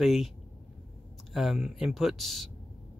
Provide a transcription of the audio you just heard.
inputs.